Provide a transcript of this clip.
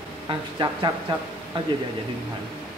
อ่ะจับจับจับเอาอย่าดึงหัน